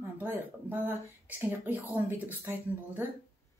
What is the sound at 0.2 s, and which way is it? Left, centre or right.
Speech, right.